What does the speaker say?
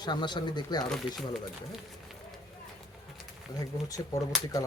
সামনাসামনি দেখলে আরও বেশি ভালো লাগবে। হ্যাঁ, এটা থাকবে হচ্ছে পরবর্তী কালার।